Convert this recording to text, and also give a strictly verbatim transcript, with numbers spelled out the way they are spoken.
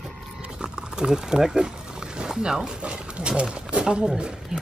Is it connected? No. Oh. I'll hold it. Here.